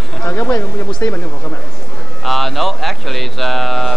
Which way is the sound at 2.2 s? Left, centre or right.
Centre.